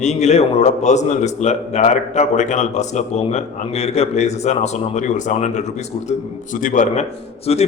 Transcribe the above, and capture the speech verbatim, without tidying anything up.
நீங்களே உங்களோட பர்சனல் ரிஸ்கில் டேரெக்டாக கொடைக்கானல் பஸ்ஸில் போங்க. அங்கே இருக்க பிளேசஸை நான் சொன்ன மாதிரி ஒரு seven hundred rupees கொடுத்து சுற்றி பாருங்கள். சுற்றி.